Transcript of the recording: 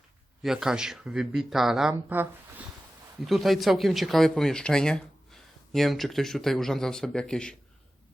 Jakaś wybita lampa. I tutaj całkiem ciekawe pomieszczenie. Nie wiem, czy ktoś tutaj urządzał sobie jakieś.